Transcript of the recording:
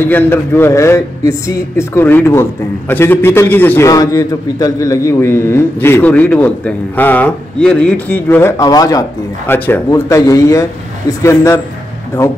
के अंदर जो है इसको रीड बोलते हैं। अच्छा, जो पीतल की जैसी है। हाँ, ये जो पीतल की लगी हुई है जी, इसको रीड बोलते हैं। हाँ, ये रीड की जो है आवाज आती है। अच्छा, बोलता यही है। इसके अंदर।